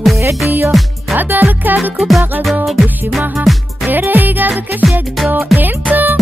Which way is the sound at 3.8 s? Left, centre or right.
Right.